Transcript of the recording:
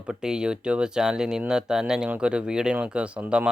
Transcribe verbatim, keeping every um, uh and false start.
Property YouTube ചാനലിൽ നിന്ന് തന്നെ നിങ്ങൾക്കൊരു വീട് നിങ്ങൾക്ക് സ്വന്തമാ.